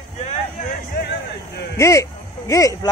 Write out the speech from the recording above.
Gi, Gi.